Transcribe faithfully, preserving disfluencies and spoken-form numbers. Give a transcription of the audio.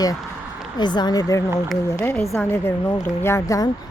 Eczanelerin olduğu yere. Eczanelerin olduğu yerden.